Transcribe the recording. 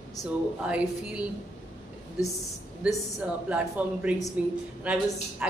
So I feel this platform brings me, and I was.